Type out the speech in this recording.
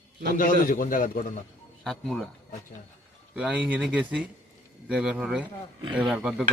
কোন জায়গা হয়েছে, কোন জায়গার ঘটনা? সাতমুড়া। আচ্ছা। তো আমি এখানে গেছি, যাবার পরে এবার কত।